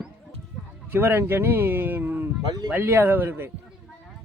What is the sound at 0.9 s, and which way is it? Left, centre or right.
Speech, right.